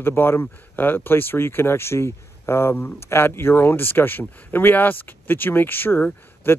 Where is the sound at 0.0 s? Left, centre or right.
Left.